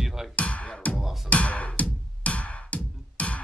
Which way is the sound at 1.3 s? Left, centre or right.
Left.